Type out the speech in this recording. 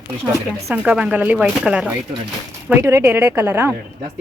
ಸಂಕ ಬ್ಯಾಂಗಲಲ್ಲಿ white colour. White, red. White, red ಎರಡೇ ಕಲರಾ? ಜಾಸ್ತಿ.